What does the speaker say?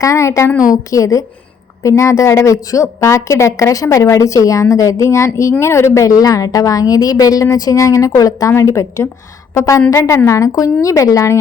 ായിട്ടാണ് നോക്കിയത്. പിന്നെ അത് അവിടെ വെച്ചു. ബാക്കി ഡെക്കറേഷൻ പരിപാടി ചെയ്യാമെന്ന് കരുതി ഞാൻ ഇങ്ങനെ ഒരു ബെല്ലാണ് കേട്ടോ വാങ്ങിയത്. ഈ ബെല്ലെന്ന് വെച്ച് കഴിഞ്ഞാൽ ഇങ്ങനെ കൊളുത്താൻ വേണ്ടി പറ്റും. അപ്പോൾ 12 എണ്ണമാണ്, കുഞ്ഞി ബെല്ലാണ്.